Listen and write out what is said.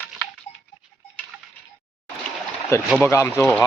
तर हो बघा आमचो.